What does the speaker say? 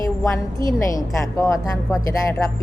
วันที่1ค่ะก็ท่านก็จะได้รับ